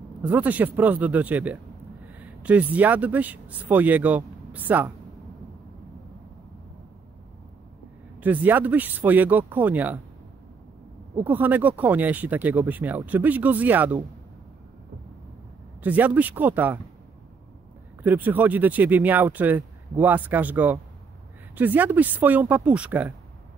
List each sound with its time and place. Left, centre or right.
0.2 s speech: centre
8.2 s speech: centre
11.1 s speech: centre
15.8 s speech: centre
18.0 s speech: centre